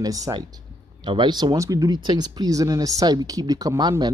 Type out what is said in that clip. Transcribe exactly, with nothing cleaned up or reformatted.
His sight. All right, so once we do the things pleasing in His sight, we keep the commandments.